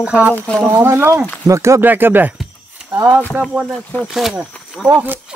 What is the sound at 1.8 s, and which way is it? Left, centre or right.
Speech, right.